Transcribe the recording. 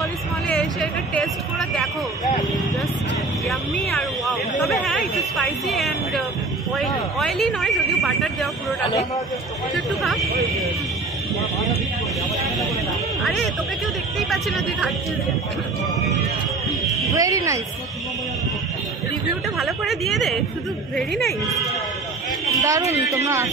মলে এসে এটা টেস্ট করে দেখো, জাস্ট ইয়াম্মি আর ওয়াও। তবে হ্যাঁ, একটু spicy and oily, oily নয় যদিও, বাটার দেওয়া পুরোটাতে। একটু খা। আরে তোকে কেউ দেখতেই পাচ্ছে না, তুই খাচ্ছিস। Very nice. রিভিউটা ভালো করে দিয়ে দে, শুধু ভেরি নাইস। দারুণ, তোমরা।